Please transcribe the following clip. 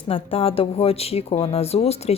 Та довгоочікувана зустріч.